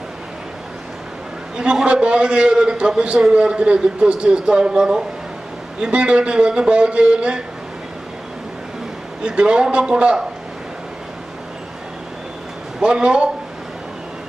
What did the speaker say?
ఇవి కూడా బాగా చేయాలని కమిషనర్ గారికి నేను రిక్వెస్ట్ చేస్తా ఉన్నాను. ఇమీడియట్ ఇవన్నీ బాగా చేయాలి. ఈ గ్రౌండ్ కూడా వాళ్ళు.